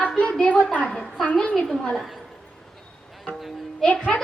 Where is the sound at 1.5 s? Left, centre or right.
Centre.